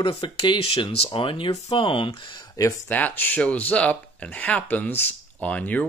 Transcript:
Notifications on your phone if that shows up and happens on your